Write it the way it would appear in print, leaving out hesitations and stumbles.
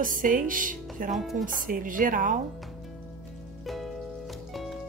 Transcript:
Vocês, será um conselho geral.